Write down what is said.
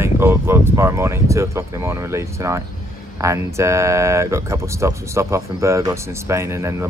Or well, tomorrow morning, 2 o'clock in the morning we leave tonight. And got a couple of stops. We'll stop off in Burgos in Spain and then La